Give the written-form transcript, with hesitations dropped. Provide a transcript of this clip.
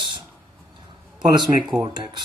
Plus में cot x.